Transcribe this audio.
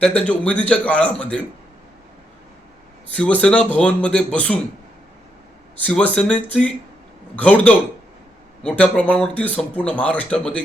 त्या त्यांच्या उमेदीच्या काळामध्ये शिवसेना भवनमध्ये बसून शिवसेनेची घौडदौड मोठ्या प्रमाणावरती संपूर्ण महाराष्ट्रामध्ये.